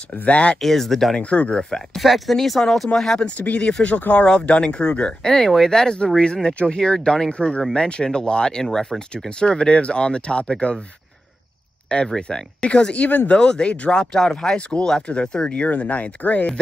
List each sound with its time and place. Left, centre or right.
0.2 s speech: left
0.6 s speech: centre
1.1 s speech: left
2.0 s speech: centre
3.2 s speech: left
5.2 s speech: centre
12.2 s speech: centre
15.7 s speech: left